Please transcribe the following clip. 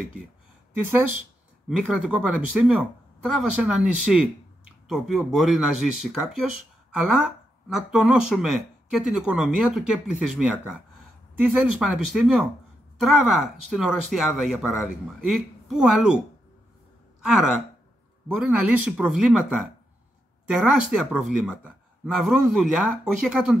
Εκεί. Τι θες, μη κρατικό πανεπιστήμιο, τράβα σε ένα νησί το οποίο μπορεί να ζήσει κάποιος, αλλά να τονώσουμε και την οικονομία του και πληθυσμιακά. Τι θέλεις πανεπιστήμιο, τράβα στην Ορεστιάδα για παράδειγμα ή πού αλλού. Άρα μπορεί να λύσει προβλήματα, τεράστια προβλήματα, να βρουν δουλειά όχι εκατοντάδες.